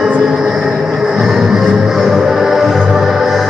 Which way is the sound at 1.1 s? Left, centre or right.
Centre.